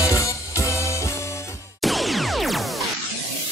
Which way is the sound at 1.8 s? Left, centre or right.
Centre.